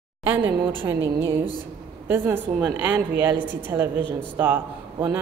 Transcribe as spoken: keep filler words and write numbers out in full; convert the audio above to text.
And in more trending news, businesswoman and reality television star Bona.